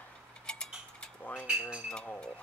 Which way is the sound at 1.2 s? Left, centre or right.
Left.